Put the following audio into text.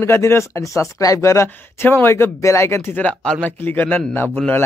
गरिदिनुहोस् अनि सब्सक्राइब गरेर छेउमा भएको बेल आइकन थिचेर अलमा क्लिक गर्न नभुल्नुहोला।